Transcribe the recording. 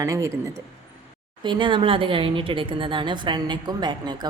വരുന്നത്. പിന്നെ നമ്മൾ അത് കഴിഞ്ഞിട്ട് എടുക്കുന്നതാണ് ഫ്രണ്ട് നെക്കും ബാക്ക് നെക്കും.